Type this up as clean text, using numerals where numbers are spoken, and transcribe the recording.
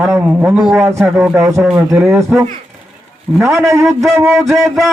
మనం ముందుకు పోవాల్సినటువంటి అవసరం తెలియజేస్తూ, జ్ఞాన యుద్ధము చేద్దాం.